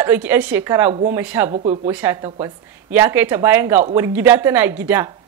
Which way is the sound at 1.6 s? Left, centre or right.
Right.